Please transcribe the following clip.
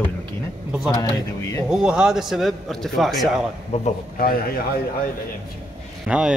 الماكينة. بالضبط. يدوية. وهو هذا سبب ارتفاع سعره. بالضبط. هاي ال AMG. هاي.